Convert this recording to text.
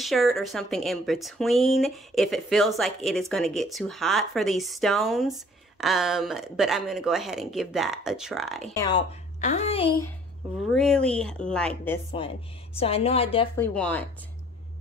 Shirt or something in between if it feels like it is going to get too hot for these stones. But I'm going to go ahead and give that a try. Now, I really like this one. So I know I definitely want